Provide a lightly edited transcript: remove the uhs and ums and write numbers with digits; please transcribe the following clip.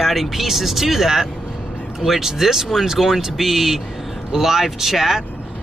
Adding pieces to that, which this one's going to be live chat.